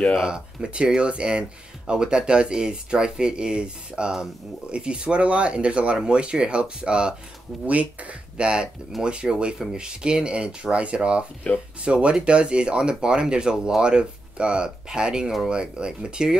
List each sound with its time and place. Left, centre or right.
0.2 s speech: right
7.6 s speech: right